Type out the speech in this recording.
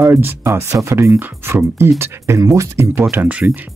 Birds are suffering from it, and most importantly,